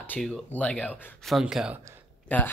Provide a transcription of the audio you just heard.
To Lego, Funko.